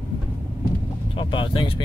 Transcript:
Talk about things being